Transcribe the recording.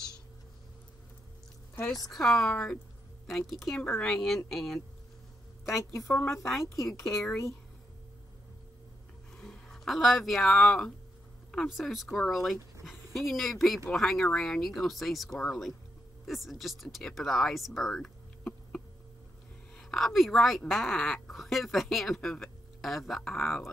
Postcard. Thank you, Kimber Ann, and thank you for my thank you, Carrie. I love y'all. I'm so squirrely. You new people hang around, you're going to see squirrely. This is just the tip of the iceberg. I'll be right back with Anne of the Island.